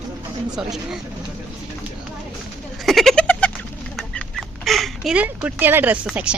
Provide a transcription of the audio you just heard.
Sorry, ഇത് കുട്ടികളുടെ dress section.